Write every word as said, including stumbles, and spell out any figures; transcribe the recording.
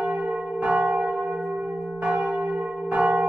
(no speech)